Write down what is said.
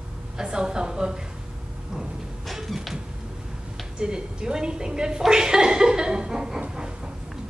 A self-help book. Did it do anything good for you?